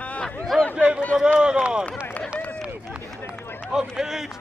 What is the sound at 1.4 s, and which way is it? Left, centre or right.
Run, centre.